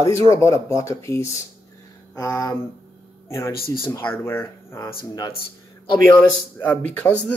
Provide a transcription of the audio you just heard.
These were about $1 a piece. You know, I just used some hardware, some nuts. I'll be honest, because